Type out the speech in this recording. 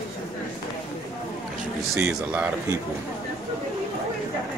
As you can see, there's a lot of people.